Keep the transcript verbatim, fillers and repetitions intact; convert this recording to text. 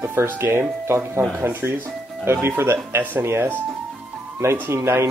The first game, Donkey Kong Nice. Countries. That would be for the S N E S. nineteen ninety.